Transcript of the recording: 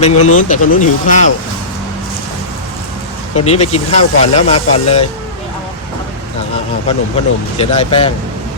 เป็นคนนู้นแต่คนนู้นหิวข้าว คนนี้ไปกินข้าวก่อนแล้วมาก่อนเลย พ่อหนุ่มพ่อหนุ่มเสียดายแป้ง